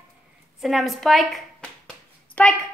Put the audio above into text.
Zijn naam is Spike. Spike!